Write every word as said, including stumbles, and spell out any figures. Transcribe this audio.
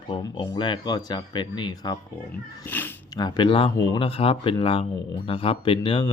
ผมองค์แรกก็จะเป็นนี่ครับผม อ่าเป็นราหูนะครับ เป็นราหูนะครับ เป็นเนื้อเงิน